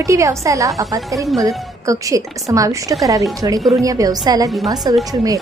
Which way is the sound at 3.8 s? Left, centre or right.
Centre.